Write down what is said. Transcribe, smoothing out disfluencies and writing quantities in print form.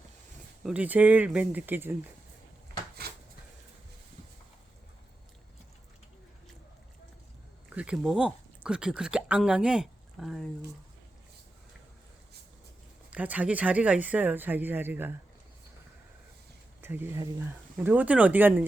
우리 제일 맨 늦게 준. 그렇게 먹어? 그렇게 앙앙해? 아이고. 다 자기 자리가 있어요. 자기 자리가. 자기 자리가. 우리 호두는 어디 갔느냐?